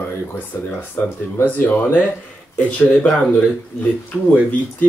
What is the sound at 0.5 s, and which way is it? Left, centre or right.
Speech, left.